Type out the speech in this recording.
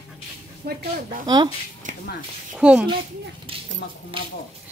White color da. Oh. Khum.